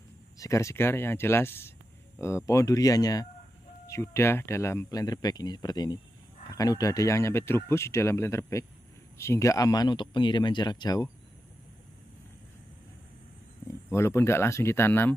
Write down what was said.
Segar-segar, yang jelas pohon duriannya sudah dalam planter bag ini seperti ini. Bahkan udah ada yang nyampe trubus di dalam planter bag sehingga aman untuk pengiriman jarak jauh. Walaupun nggak langsung ditanam.